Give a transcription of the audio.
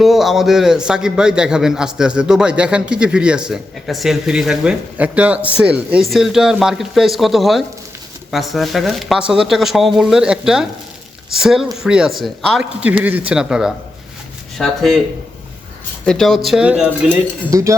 তো আমাদের সাকিব ভাই দেখাবেন আস্তে আস্তে। তো ভাই দেখান কি কি ফ্রি আছে। একটা সেল ফ্রি থাকবে। একটা সেল, এই সেলটার মার্কেট প্রাইস কত হয়? 5000 টাকা। 5000 টাকা সমমূল্যের একটা সেল ফ্রি আছে। আর কি কি ফ্রি দিচ্ছেন আপনারা? সাথে এটা হচ্ছে দুইটা ব্লেড। দুইটা।